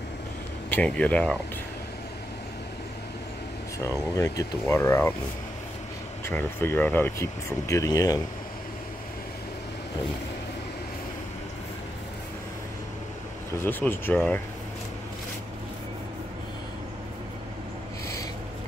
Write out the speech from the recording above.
Can't get out. So we're going to get the water out and try to figure out how to keep it from getting in. And because this was dry.